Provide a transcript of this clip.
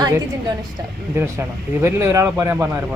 എനിക്ക് ജിന്റോനെ ഇഷ്ടം. ജിന്റോനെ ഇഷ്ടമാണോ? ഇവരിൽ ഒരാളെ പറയാൻ പറഞ്ഞാൽ?